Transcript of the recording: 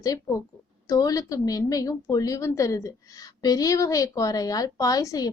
போக்கும். தோலுக்கு மென்மையும் பொலிவும் தருது. பெரிய வகை கொரையால் பாய் செய்ய.